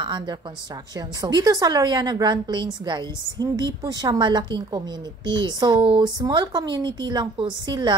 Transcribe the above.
Under construction. So, dito sa Loriana Grand Plains, guys, hindi po siya malaking community. So, small community lang po sila.